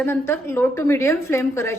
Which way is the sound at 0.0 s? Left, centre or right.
Centre.